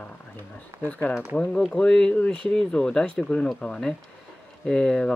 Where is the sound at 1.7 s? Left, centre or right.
Centre.